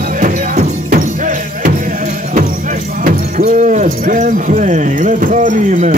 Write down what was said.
Good dancing, le Tony.